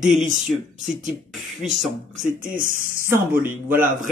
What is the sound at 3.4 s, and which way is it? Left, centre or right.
Speech, centre.